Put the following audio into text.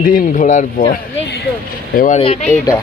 দিন ঘোরার পর এবার এইটা।